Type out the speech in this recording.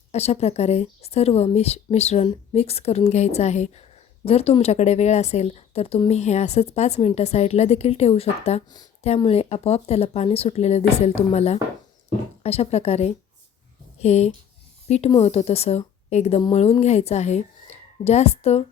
अशा प्रकारे सर्व मिश्रण मिक्स करून घ्यायचं आहे. जर तुमच्याकडे वेळ असेल तर तुम्ही हे असंच 5 मिनटं साईडला देखील ठेवू शकता, त्यामुळे आपोआप त्याला पाणी सुटलेलं दिसेल तुम्हाला. अशा प्रकारे हे पीठ मळतो तसं एकदम मळून घ्यायचं आहे. जास्त.